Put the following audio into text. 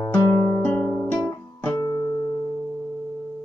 (no speech)